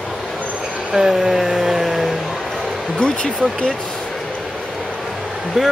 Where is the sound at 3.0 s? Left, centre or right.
Left.